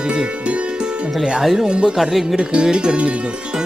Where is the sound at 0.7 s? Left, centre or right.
Right.